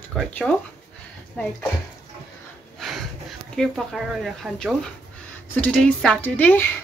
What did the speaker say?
गर्छौँ, लाइक के पकाएर खान्छौँ। So today is Saturday.